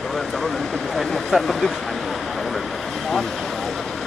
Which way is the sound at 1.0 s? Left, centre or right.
Centre.